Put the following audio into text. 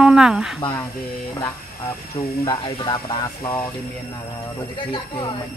ហ្នឹង បាទគេដាក់ធ្យូងដាក់អីបដាបដាស្លគេមានរូបភាពគេមិន។